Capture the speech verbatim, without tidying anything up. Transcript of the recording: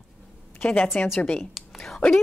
Okay, that's answer B. Or do you